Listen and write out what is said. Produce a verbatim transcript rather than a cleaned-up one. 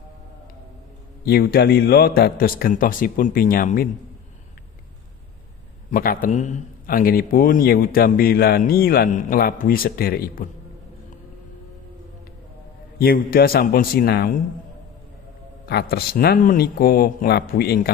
Yehuda lila dados gentosipun Benyamin. Mekaten anggenipun Yehuda mbelani lan nglabuhi sederekipun. Yehuda sampun sinau katresnan menika nglabuhi ingkang.